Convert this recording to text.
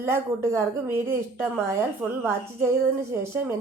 എല്ലാ കൂട്ടുകാർക്കും വീഡിയോ ഇഷ്ടമായാൽ ഫുൾ വാച്ച് ചെയ്തതിന് ശേഷം.